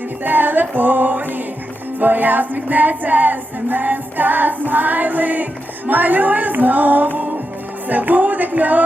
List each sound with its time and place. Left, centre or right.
0.3 s music: right